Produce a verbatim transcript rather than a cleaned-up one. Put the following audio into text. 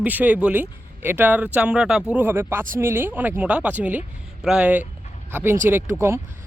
বিষয়ে বলি, এটার চামড়াটা পুরো হবে পাঁচ মিলি, অনেক মোটা, পাঁচ মিলি, প্রায় হাফ ইঞ্চির একটু কম।